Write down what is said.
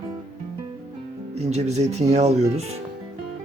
İnce bir zeytinyağı alıyoruz.